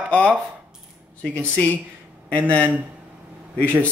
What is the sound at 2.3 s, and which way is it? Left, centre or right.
Speech, centre.